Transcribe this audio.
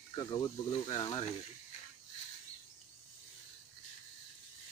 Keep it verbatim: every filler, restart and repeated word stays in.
का गवत बघलो काय राहणार आहे?